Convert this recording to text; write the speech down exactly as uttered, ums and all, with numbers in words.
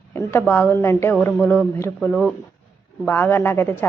ఎంత బాగుందంటే ఉరుములు మెరుపులు బాగా నాకైతే చాలా.